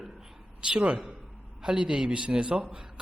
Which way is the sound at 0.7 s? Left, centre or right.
Right.